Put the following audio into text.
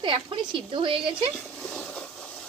তো এখনই সিদ্ধ হয়ে গেছে।